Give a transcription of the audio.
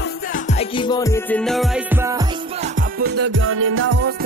I keep on hitting the right spot. I put the gun in the holster.